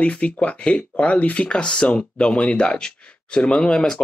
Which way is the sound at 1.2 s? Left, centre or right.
Left.